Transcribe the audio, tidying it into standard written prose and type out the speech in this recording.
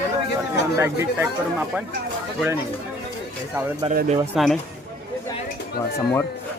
Bag big pack करून आपण पुढे निघू. हे सावळदबाराचं देवस्थान आहे समोर.